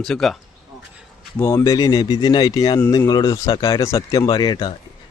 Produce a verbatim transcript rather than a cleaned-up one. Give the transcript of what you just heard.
സുഖ ബോംബെയിൽ നബിദിനായിട്ട് ഞാൻ ഇന്ന് നിങ്ങളോട് സകാര്യ സത്യം പറയട്ടാ.